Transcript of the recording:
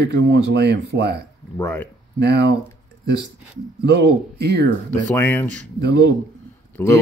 Particular one's laying flat. Right. Now, this little ear. The flange. The little